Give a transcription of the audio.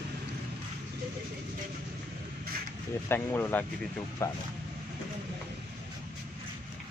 Peteng mulu lagi dicoba loh.